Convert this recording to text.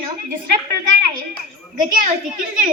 दुसरा प्रकार आहे गती अवस्थेतील.